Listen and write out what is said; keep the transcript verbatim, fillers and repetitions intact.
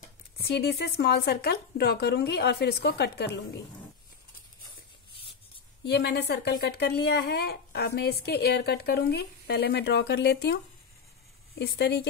CD से small circle draw करूंगी और फिर इसको कट कर लूंगी। ये मैंने सर्कल कट कर लिया है। अब मैं इसके एयर कट करूंगी। पहले मैं ड्रॉ कर लेती हूँ इस तरीके।